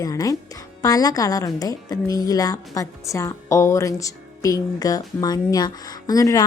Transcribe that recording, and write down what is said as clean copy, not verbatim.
ആണ്. പല കളറുണ്ട്. ഇപ്പം നീല, പച്ച, ഓറഞ്ച്, പിങ്ക്, മഞ്ഞ, അങ്ങനെ ഒരു.